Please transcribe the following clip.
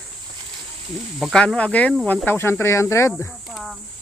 Magkano again? 1,300? Opo, Pang.